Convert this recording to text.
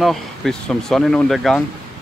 Noch bis zum Sonnenuntergang.